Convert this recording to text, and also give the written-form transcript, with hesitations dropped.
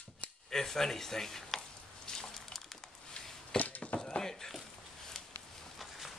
if anything, came out.